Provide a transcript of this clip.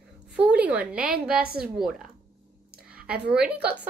Falling on land versus water. I've already got some.